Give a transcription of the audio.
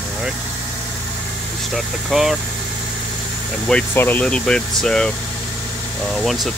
Alright, we start the car and wait for a little bit, so once it